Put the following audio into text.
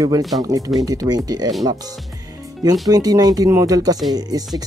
Fuel tank ni 2020 NMAX. Yung 2019 model kasi is 6